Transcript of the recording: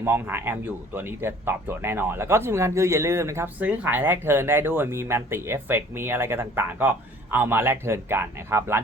มองหาแอมป์อยู่ตัวนี้จะตอบโจทย์แน่นอน แล้วก็ที่สำคัญคืออย่าลืมนะครับ ซื้อขายแลก turn ได้ด้วยมีmulti effect มีอะไรกันต่างๆ ก็เอามาแลก turn กันนะครับร้าน